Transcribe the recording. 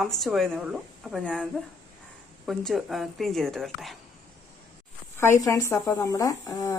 താമസിച്ച് പോയതേ ഉള്ളൂ. അപ്പോൾ ഞാനത് കൊഞ്ച് ക്ലീൻ ചെയ്തിട്ട് വരട്ടെ. ഹായ് ഫ്രണ്ട്സ്, അപ്പോൾ നമ്മുടെ